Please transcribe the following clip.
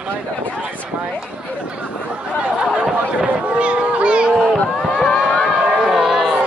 お。